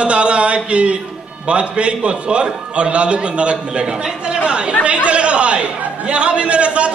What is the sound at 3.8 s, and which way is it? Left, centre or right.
A man's voice, centre.